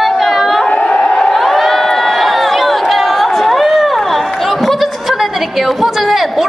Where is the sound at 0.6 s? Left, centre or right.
Left.